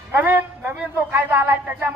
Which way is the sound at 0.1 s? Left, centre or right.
Right.